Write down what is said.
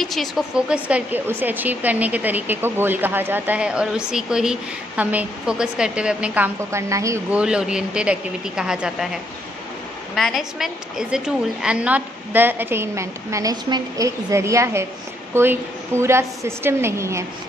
चीज़ को फोकस करके उसे अचीव करने के तरीके को गोल कहा जाता है और उसी को ही हमें फोकस करते हुए अपने काम को करना ही goal oriented activity कहा जाता है। Management is a tool and not the attainment. Management एक ज़रिया है, कोई पूरा सिस्टम नहीं है।